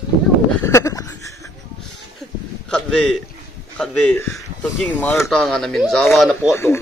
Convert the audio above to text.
Khatvei, khatvei, Talking Mother Tongue a na min jao a na potdoh.